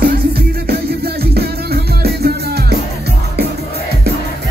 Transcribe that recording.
Zu viele Köche fleischig, na dann haben wir den Salat.